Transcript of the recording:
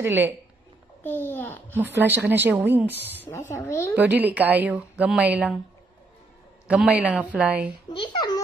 Dili. Dili. Mo fly siya kana siya wings. Nasa wing. Pero dili kaayo, gamay lang. Gamay lang nga fly. Di sa mo.